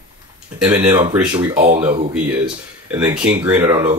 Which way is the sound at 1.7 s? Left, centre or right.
Right.